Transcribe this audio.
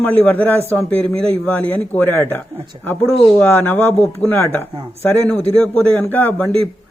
మళ్ళీ వరదరాజస్వామి పేరు మీద ఇవ్వాలి అని కోరాడట. అప్పుడు ఆ నవాబు ఒప్పుకున్నాడట. సరే నువ్వు తిరగకపోతే కనుక బండి